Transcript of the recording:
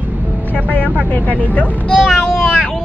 Siapa yang pakaikan itu?